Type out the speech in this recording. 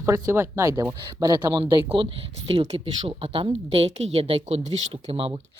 Працювати знайдемо. У мене там он дайкон, стрілки пішов, а там деякий є дайкон, дві штуки, мабуть.